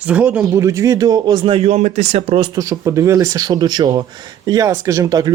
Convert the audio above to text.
Згодом будуть відео, ознайомитися, просто щоб подивилися, що до чого. Я, скажімо так,